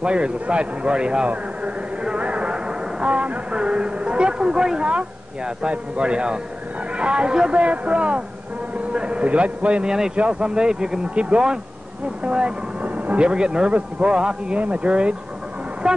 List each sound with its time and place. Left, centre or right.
0.0 s a man's voice: centre
2.0 s a sound: right
5.6 s a man's voice: right